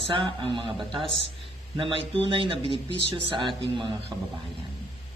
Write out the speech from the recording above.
Ang mga batas na may tunay na benepisyo sa ating mga kababayan.